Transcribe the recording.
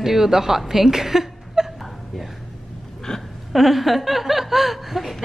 Do the hot pink. Yeah.